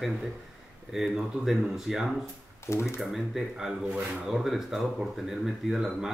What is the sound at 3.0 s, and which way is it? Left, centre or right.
Speech, centre.